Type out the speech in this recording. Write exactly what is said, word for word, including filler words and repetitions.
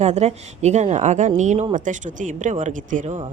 ಹಾಗಾದರೆ ಈಗ ಆಗ ನೀನು ಮತ್ತು ಶ್ರುತಿ ಇಬ್ಬರೇ ಹೊರಗಿತ್ತೀರೋ?